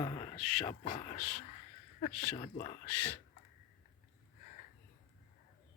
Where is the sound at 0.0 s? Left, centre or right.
Left.